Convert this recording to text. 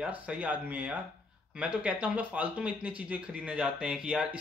यार सही आदमी है यार। मैं तो कहता हूँ हम लोग फालतू में इतनी चीजें खरीदने जाते हैं कि यार।